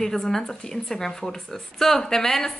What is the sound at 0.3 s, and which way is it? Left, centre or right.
Speech, centre.